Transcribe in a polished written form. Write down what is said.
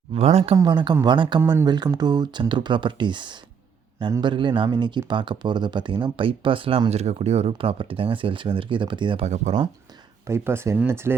வணக்கம் வணக்கம் வணக்கம் and welcome to Chandru properties. நண்பர்களே, நாம் இன்றைக்கி பார்க்க போகிறது பார்த்திங்கன்னா பைபாஸில் அமைஞ்சிருக்கக்கூடிய ஒரு ப்ராப்பர்ட்டி தாங்க சேல்ஸுக்கு வந்திருக்கு. இதை பற்றி தான் பார்க்க போகிறோம். பைபாஸ் NHல.